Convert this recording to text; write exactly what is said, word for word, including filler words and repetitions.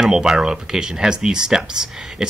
Animal viral replication has these steps. It